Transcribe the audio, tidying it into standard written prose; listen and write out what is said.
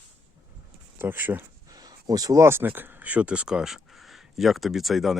Так що ось власник, що ти скажеш? Як тобі цей даний?